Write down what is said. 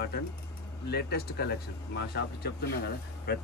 Cotton latest collection మా shop చెప్తున్నా కదా. ప్రతి.